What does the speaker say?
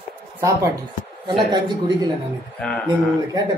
சாப்பாட்டில் நல்லா கஞ்சி குடிக்கல நான். நீங்கள் உங்களை கேட்ட.